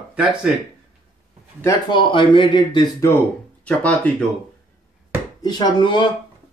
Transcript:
That's it. Therefore I made it this dough, chapati dough. Ich habe nur